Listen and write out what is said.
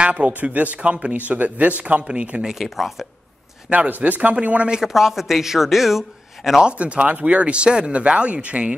Capital to this company so that this company can make a profit. Now, does this company want to make a profit? They sure do. And oftentimes, we already said in the value chain,